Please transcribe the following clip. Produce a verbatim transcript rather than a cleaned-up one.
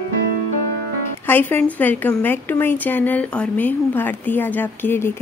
Hi friends, welcome back to my channel और मैं हूं भारती। आज आपके लिए लेकर।